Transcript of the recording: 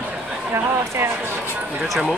然后现在你就全部。